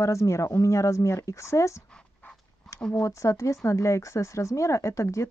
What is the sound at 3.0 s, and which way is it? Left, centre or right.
Speech, left.